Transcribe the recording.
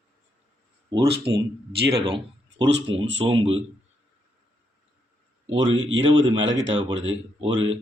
ஒரு ஸ்பூன் ஜீரகம், ஒரு ஸ்பூன் சோம்பு, ஒரு 20 மிளகு தேவைப்படுது, ஒரு.